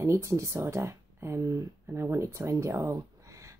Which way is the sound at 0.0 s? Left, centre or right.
Right.